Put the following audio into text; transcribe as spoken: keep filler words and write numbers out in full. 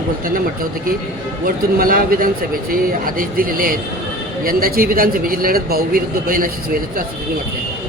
बोलताना म्हटलं होतं की वरतून मला विधानसभेचे आदेश दिलेले आहेत, यंदाची विधानसभेची लढत भाऊ विरुद्ध बहीण अशीच होईल असं त्यांनी म्हटलं.